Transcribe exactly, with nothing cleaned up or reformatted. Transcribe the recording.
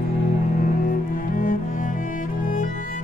(no speech)